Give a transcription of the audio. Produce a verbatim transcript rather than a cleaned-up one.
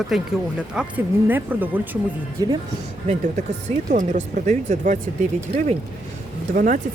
Коротенький огляд акцій в непродовольчому відділі. Гляньте, отаке сито вони розпродають за двадцять дев'ять гривень дванадцять.